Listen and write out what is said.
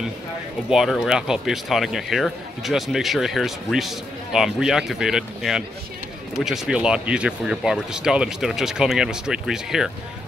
A water or alcohol-based tonic in your hair to just make sure your hair is reactivated, and it would just be a lot easier for your barber to style it instead of just coming in with straight greasy hair.